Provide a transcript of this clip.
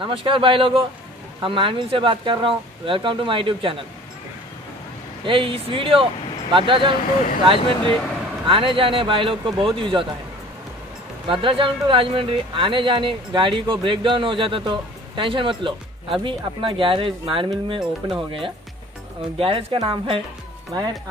नमस्कार भाई लोगों, हम मानवील से बात कर रहा हूँ। Welcome to my YouTube channel. ये इस वीडियो भद्राचलम टू राजमंड्री आने जाने भाई लोग को बहुत यूज होता है। भद्राचलम टू राजमंड्री आने जाने गाड़ी को ब्रेक डाउन हो जाता तो टेंशन मत लो। अभी अपना गैरेज मानवील में ओपन हो गया। गैरेज का नाम है मायर।